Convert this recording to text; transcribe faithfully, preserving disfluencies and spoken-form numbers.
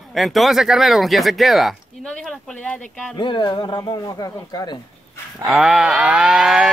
Entonces, Carmelo, ¿con quién se queda? Y no dijo las cualidades de Karen. Mire, don Ramón, acá con Karen. Ah,